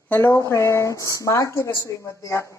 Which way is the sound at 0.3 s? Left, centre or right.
Left.